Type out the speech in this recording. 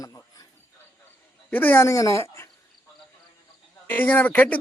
ഇത് ഞാനിങ്ങനെ ഇങ്ങനെ കെട്ടി.